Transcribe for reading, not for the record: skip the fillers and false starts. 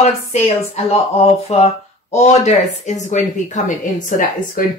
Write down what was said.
Of sales, a lot of orders is going to be coming in. So that is going